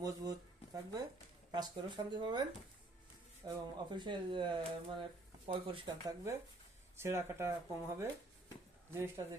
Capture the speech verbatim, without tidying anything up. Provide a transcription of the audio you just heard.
মজবুত থাকবে, কাজ করেও শান্তি পাবেন এবং অফিসের মানে পয় পরিষ্কার থাকবে, ছেঁড়া কাটা কম হবে জিনিসটা।